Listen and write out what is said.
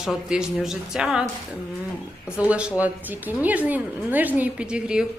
Тижня життя. Залишила тільки нижній підігрів.